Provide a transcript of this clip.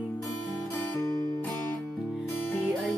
Ti ay.